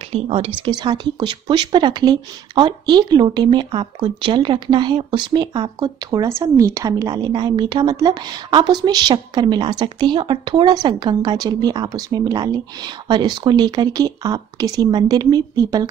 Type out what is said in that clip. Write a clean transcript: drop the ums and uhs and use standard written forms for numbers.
लें और इसके साथ ही कुछ पुष्प रख लें और एक लोटे में आपको जल रखना है, उसमें आपको थोड़ा सा मीठा मिला लेना है। मीठा मतलब आप उसमें शक्कर मिला सकते हैं और थोड़ा सा गंगा जल भी आप उसमें मिला लें और इसको लेकर के आप किसी मंदिर में पीपल।